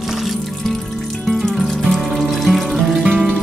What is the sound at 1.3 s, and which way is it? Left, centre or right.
Music, centre.